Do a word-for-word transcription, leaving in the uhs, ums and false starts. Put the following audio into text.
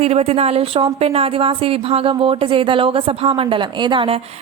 ഇരുപത്തിനാലിൽ ഷോംപെൻ ആദിവാസി വിഭാഗം വോട്ട് ചെയ്ത ലോകസഭാ മണ്ഡലം ഏതാണ്?